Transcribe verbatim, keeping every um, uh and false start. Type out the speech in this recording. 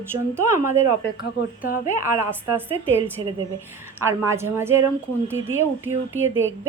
পর্যন্ত আমাদের অপেক্ষা করতে হবে। আর আস্তে আস্তে তেল ছেড়ে দেবে। আর মাঝে মাঝে এরম খুন্তি দিয়ে উঠিয়ে উঠিয়ে দেখবে।